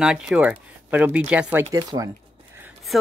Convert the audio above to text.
Not sure, but it'll be just like this one. So